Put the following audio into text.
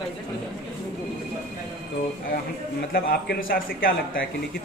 तो मतलब आपके अनुसार से क्या लगता है कि निकिता?